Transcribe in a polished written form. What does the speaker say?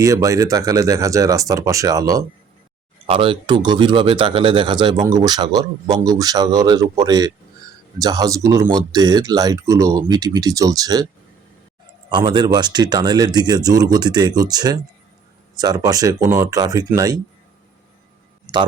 দিয়ে বাইরে তাকালে দেখা যায় রাস্তার পাশে আলো। আরও একটু গভীরভাবে তাকালে দেখা যায় বঙ্গোপসাগর। বঙ্গোপসাগরের উপরে জাহাজগুলোর মধ্যে লাইটগুলো মিটিমিটি চলছে। আমাদের বাসটি টানেলের দিকে জোর গতিতে এগোচ্ছে। চারপাশে কোনো ট্রাফিক নাই। তার।